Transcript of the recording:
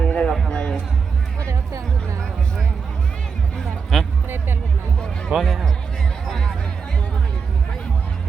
นะครับใน ก็ได้เอาแป้งรูปหน้าออกเลย ฮะ ไม่ได้แป้งรูปหน้าออก พอแล้ว